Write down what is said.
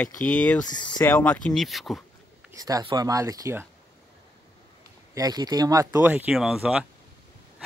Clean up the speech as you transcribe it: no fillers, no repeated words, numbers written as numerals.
Aqui o céu magnífico que está formado aqui, ó. E aqui tem uma torre aqui, irmãos, ó.